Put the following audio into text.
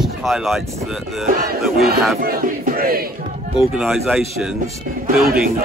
Highlights that we have organisations building